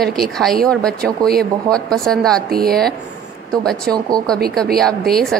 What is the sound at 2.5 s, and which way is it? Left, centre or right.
Speech, right.